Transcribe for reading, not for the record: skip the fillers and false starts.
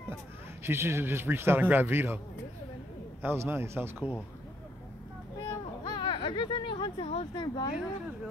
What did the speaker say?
She should have just reached out and grabbed Vito. That was nice. That was cool. Are there any haunted house nearby?